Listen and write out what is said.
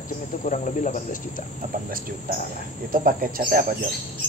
Itu kurang lebih 18 juta. 18 juta lah. Itu pakai catnya apa, Jor?